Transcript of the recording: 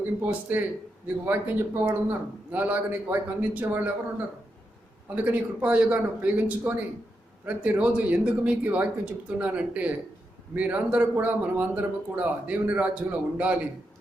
ముగింపు వస్తే నీకు వాక్యం చెప్పేవాళ్ళు ఉన్నారు, నాలాగా నీకు వాక్యం అందించే వాళ్ళు ఎవరు ఉండరు. అందుకని ఈ కృపాయుగాన్ని ఉపయోగించుకొని ప్రతిరోజు ఎందుకు మీకు ఈ వాక్యం చెప్తున్నానంటే, మీరందరూ కూడా, మనమందరము కూడా దేవుని రాజ్యంలో ఉండాలి.